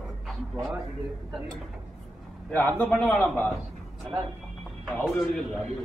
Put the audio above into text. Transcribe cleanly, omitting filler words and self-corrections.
இப்போ இது எடுத்து தள்ளி. அந்த மண்ணு வேணாம்பா, அவர் எடுக்கிறது அது.